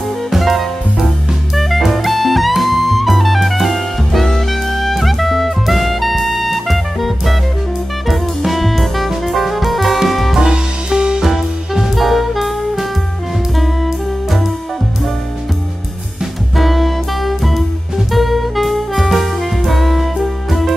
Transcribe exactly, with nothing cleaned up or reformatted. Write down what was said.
(no speech)